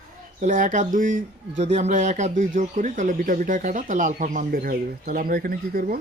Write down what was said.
তাহলে 1 আর 2, যদি আমরা 1 আর 2 যোগ করি তাহলে বিটা বিটা কাটা, তাহলে আলফার মান বের হয়ে যাবে। তাহলে আমরা এখানে কি করব?